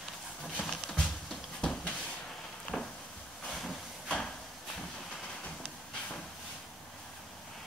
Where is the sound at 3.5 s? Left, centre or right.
Centre.